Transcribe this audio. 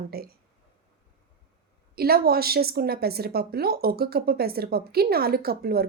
ఉంటాయి. ఇలా వాష్ చేసుకున్న పెసరపప్పులో ఒక కప్పు పెసరపప్పుకి 4 కప్పుల వరకు.